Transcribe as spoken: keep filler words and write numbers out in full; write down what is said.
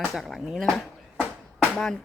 จากหลังนี้นะคะ บ้าน